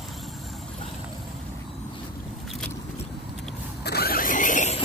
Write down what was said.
(no speech)